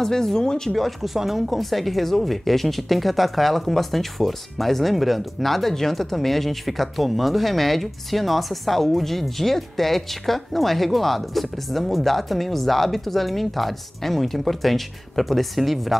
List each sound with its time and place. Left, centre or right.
0.0 s speech: centre
0.7 s speech: centre